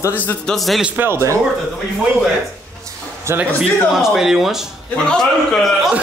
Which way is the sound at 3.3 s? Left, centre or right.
Right.